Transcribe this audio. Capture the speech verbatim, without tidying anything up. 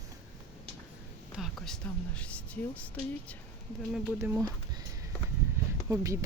Так, ось там наш стіл стоїть, де ми будемо обідати.